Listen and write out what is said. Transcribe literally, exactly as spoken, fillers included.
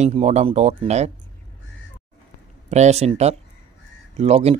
Modem dot net, press enter, login.